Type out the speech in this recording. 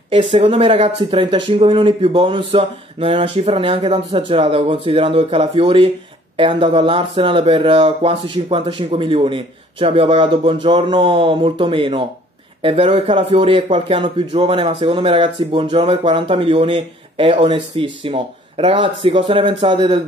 E secondo me, ragazzi, 35 milioni più bonus non è una cifra neanche tanto esagerata, considerando che Calafiori è andato all'Arsenal per quasi 55 milioni. Cioè abbiamo pagato Buongiorno molto meno. È vero che Calafiori è qualche anno più giovane, ma secondo me, ragazzi, Buongiorno per 40 milioni è onestissimo. Ragazzi, cosa ne pensate del